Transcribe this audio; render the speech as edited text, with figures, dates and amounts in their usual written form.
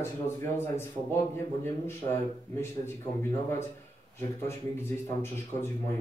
Rozwiązań swobodnie, bo nie muszę myśleć i kombinować, że ktoś mi gdzieś tam przeszkodzi w moim.